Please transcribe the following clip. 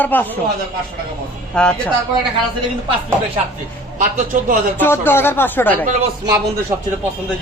500। 16,500 টাকা বস। আচ্ছা। তারপরে একটা খাট আছে, এটা কিন্তু 5 feet by 7 fit, মাত্র 14,500। 14,500 টাকা। তারপরে বস, মা বোনদের সবচেয়ে পছন্দের।